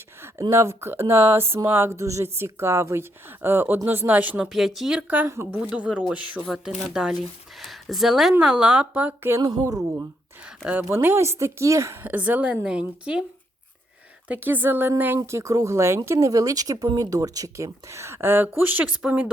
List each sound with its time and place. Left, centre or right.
0.5 s speech: right
4.4 s speech: centre
4.9 s speech: right
6.4 s speech: centre
9.4 s speech: right
10.4 s speech: centre
10.8 s speech: right
12.0 s speech: right
14.3 s speech: right